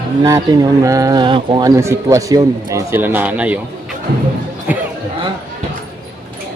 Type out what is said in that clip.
Natin yung kung anong sitwasyon. Ayun sila nanay, oh.